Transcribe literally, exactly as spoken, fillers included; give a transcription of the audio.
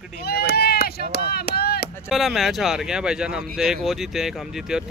Team ने भाईजान। अच्छा वाला मैच हार गए हैं भाईजान हम, एक वो जीते, एक हम जीते और।